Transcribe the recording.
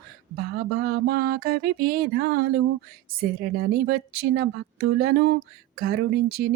బాబా మా కవి వేదాలు. శరణని వచ్చిన భక్తులను కరుణించి.